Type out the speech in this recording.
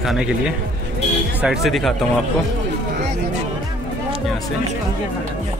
खाने के लिए साइड से दिखाता हूँ आपको यहाँ से।